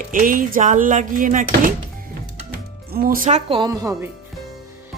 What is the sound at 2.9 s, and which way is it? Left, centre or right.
Speech, right.